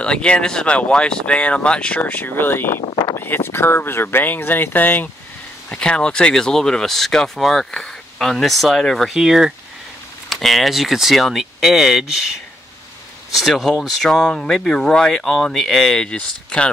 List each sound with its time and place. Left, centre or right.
0.0 s speech: centre
5.7 s speech: centre
13.3 s speech: centre